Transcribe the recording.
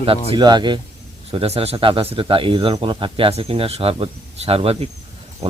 তার ছিল আগে স্বৈরাচারের সাথে আদা ছিল, তা এই ধরনের কোনো প্রার্থী আছে কিনা সর্বাধিক।